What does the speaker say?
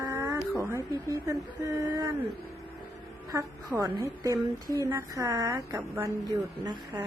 ขอให้พี่ๆเพื่อนๆ พักผ่อนให้เต็มที่นะคะ กับวันหยุดนะคะ